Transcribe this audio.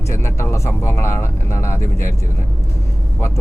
ചെന്നിട്ടുള്ള സംഭവങ്ങളാണ് എന്നാണ് ആദ്യം വിചാരിച്ചിരുന്നത്. 10